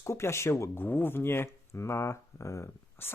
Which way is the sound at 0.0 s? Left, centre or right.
Left.